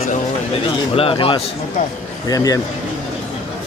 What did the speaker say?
Hola, ¿qué más? Bien, bien.